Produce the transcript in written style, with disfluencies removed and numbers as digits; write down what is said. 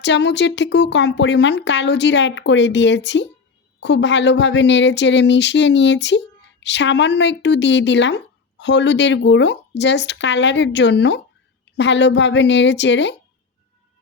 চামচের থেকেও কম পরিমাণ কালো জিরা অ্যাড করে দিয়েছি। খুব ভালোভাবে নেড়ে চেড়ে মিশিয়ে নিয়েছি। সামান্য একটু দিয়ে দিলাম হলুদের গুঁড়ো, জাস্ট কালারের জন্য। ভালোভাবে নেড়ে চেড়ে।